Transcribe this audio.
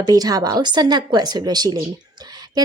ပေးထားပါဘူး။12ကွက်ဆိုပြီးတော့ရှိလိမ့်မယ်။ ကဲ။